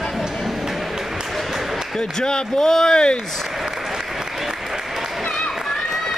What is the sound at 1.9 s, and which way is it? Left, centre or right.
Speech, left.